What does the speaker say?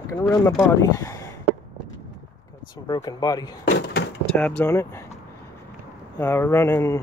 Gonna run the body. Got some broken body tabs on it. We're running